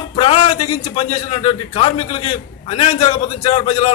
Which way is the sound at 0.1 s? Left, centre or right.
Left.